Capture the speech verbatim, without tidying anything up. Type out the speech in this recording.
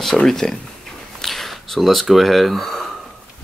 That's everything. So let's go ahead.